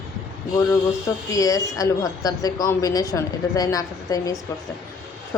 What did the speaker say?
গরুর গোস্ত, পেঁয়াজ, আলু ভর্তার যে কম্বিনেশন, এটা যাই না খাচ্ছে তাই মিস করছে।